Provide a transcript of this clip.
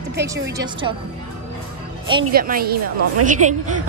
The picture we just took. And you get my email. No, I'm kidding.